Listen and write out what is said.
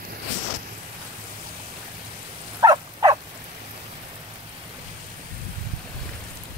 (no speech)